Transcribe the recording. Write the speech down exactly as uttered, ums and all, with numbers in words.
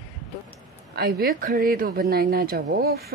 To aibi curry to banai na jabo.